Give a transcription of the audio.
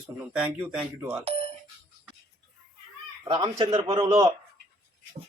Thank you, thank you to all. రామచంద్రపురంలో.